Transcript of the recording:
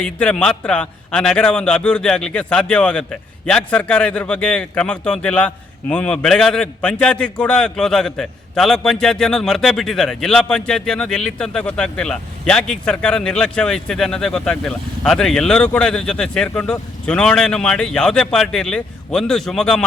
ಇದ್ದರೆ ಮಾತ್ರ ಆ ನಗರ ಒಂದು ಅಭಿವೃದ್ಧಿ ಆಗಲಿಕ್ಕೆ ಸಾಧ್ಯವಾಗುತ್ತೆ. ಯಾಕೆ ಸರ್ಕಾರ ಇದ್ರ ಬಗ್ಗೆ ಕ್ರಮ ತಗೊಂತಿಲ್ಲ? ಬೆಳಗಾದ್ರೆ ಪಂಚಾಯತಿ ಕೂಡ ಕ್ಲೋಸ್ ಆಗುತ್ತೆ. ತಾಲೂಕ್ ಪಂಚಾಯತಿ ಅನ್ನೋದು ಮರ್ತೇ ಬಿಟ್ಟಿದ್ದಾರೆ. ಜಿಲ್ಲಾ ಪಂಚಾಯತಿ ಅನ್ನೋದು ಎಲ್ಲಿತ್ತಂತ ಗೊತ್ತಾಗ್ತಿಲ್ಲ. ಯಾಕೆ ಈಗ ಸರ್ಕಾರ ನಿರ್ಲಕ್ಷ್ಯ ವಹಿಸ್ತಿದೆ ಅನ್ನೋದೇ ಗೊತ್ತಾಗ್ತಿಲ್ಲ. ಆದರೆ ಎಲ್ಲರೂ ಕೂಡ ಇದ್ರ ಜೊತೆ ಸೇರಿಕೊಂಡು ಚುನಾವಣೆಯನ್ನು ಮಾಡಿ, ಯಾವುದೇ ಪಾರ್ಟಿ ಇರಲಿ, ಒಂದು ಶಿವಮೊಗ್ಗ.